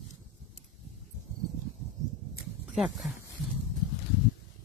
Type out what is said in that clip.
แซ่บค่ะ